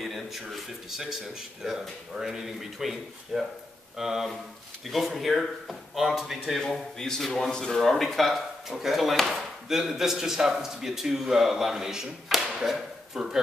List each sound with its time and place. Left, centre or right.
0.0 s a man's voice: centre
6.6 s a man's voice: centre